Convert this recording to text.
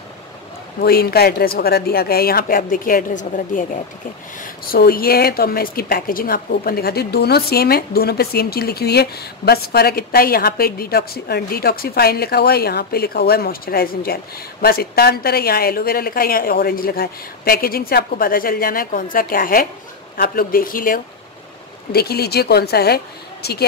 वही इनका एड्रेस वगैरह दिया गया है। यहाँ पे आप देखिए एड्रेस वगैरह दिया गया है, ठीक है। सो ये है। तो अब मैं इसकी पैकेजिंग आपको ओपन दिखाती हूँ। दोनों सेम है, दोनों पे सेम चीज़ लिखी हुई है, बस फ़र्क इतना है यहाँ पे डिटॉक्सीफाइंग लिखा हुआ है, यहाँ पे लिखा हुआ है मॉइस्चराइजिंग जेल, बस इतना अंतर है। यहाँ एलोवेरा लिखा है, यहाँ ऑरेंज लिखा है। पैकेजिंग से आपको पता चल जाना है कौन सा क्या है, आप लोग देख ही लीजिए कौन सा है, ठीक है।